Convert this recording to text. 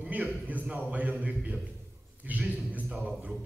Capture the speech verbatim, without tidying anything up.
Мир не знал военных бед, и жизнь не стала вдруг.